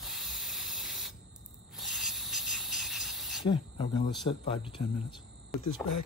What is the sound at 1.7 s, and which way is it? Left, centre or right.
Rub, centre.